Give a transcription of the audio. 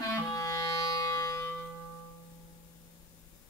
(no speech)